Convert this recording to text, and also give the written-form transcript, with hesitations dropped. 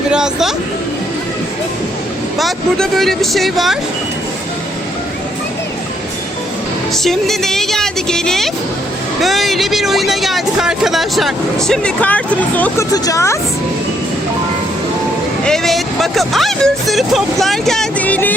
Biraz da. Bak burada böyle bir şey var. Şimdi neye geldik Elif? Böyle bir oyuna geldik arkadaşlar. Şimdi kartımızı okutacağız. Evet bakın. Ay bir sürü toplar geldi Elif.